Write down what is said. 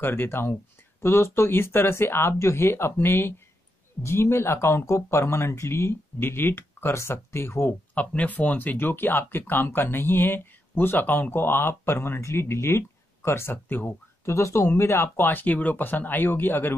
कर देता हूँ। तो दोस्तों इस तरह से आप जो है अपने जीमेल अकाउंट को परमानेंटली डिलीट कर सकते हो अपने फ़ोन से, जो कि आपके काम का नहीं है उस अकाउंट को आप परमानेंटली डिलीट कर सकते हो। तो दोस्तों उम्मीद है आपको आज की वीडियो पसंद आई होगी। अगर